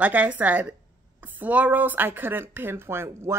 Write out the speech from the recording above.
Like I said, florals, I couldn't pinpoint what